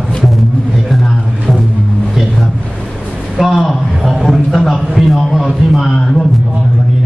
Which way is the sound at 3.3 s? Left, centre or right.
Centre.